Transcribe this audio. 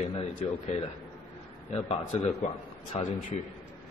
那里就 OK 了。要把这个管插进去。